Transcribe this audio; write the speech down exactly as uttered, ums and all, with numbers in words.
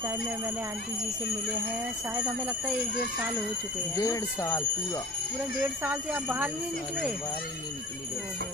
Time में मैंने aunty जी से मिले हैं, शायद हमें लगता है एक डेढ़ साल हो चुके हैं। डेढ़ साल पूरा। पूरा डेढ़ साल से आप बाहर ही नहीं निकले? बाहर ही नहीं निकली।